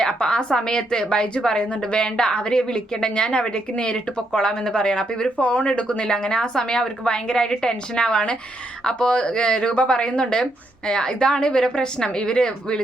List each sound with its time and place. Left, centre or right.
0.0 s speech: centre
5.4 s speech: left